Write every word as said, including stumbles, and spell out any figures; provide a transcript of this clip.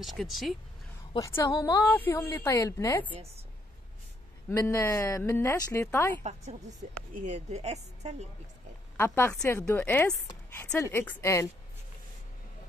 كيفاش كتجي، وحتى هما فيهم les tailles البنات. من مناش les tailles؟ À partir de de S حتى ل X L. À partir de S حتى ال X L.